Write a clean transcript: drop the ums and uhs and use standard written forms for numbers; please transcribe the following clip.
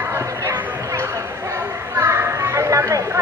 I love it.